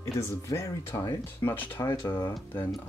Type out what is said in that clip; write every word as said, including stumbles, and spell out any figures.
It is very tight, much tighter than